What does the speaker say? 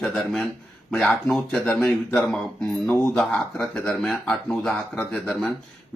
दरम्यान, म्हणजे 8-9च्या दरम्यान विदर्भ, 9, 10, 11च्या दरम्यान, 8, 9, 10, 11च्या दरम्यान.